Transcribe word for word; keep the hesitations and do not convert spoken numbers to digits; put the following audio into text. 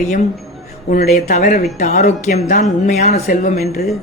உன்னுடைய தவறவிட்ட ஆரோக்கியம்தான் உண்மையான செல்வம் என்று.